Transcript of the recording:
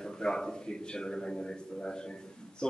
A kreatív képviselője menjen részt a versenyen.